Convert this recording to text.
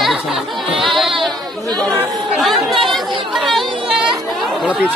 थोड़ा पीछे।